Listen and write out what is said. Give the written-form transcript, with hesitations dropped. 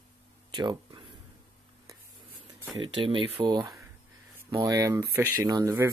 Job. It'll do me for my fishing on the river.